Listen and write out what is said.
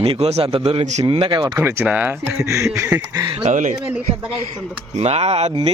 నీకోసం అంత దూరం నుంచి చిన్నగా పట్టుకొని వచ్చిన. అవులే. నీకు పెద్దగా ఇస్తుంది. నా.